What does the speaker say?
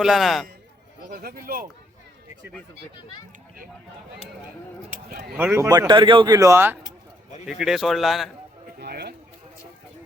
बोला ना. बटर घेऊ किलो हा इकडे सोडला ना.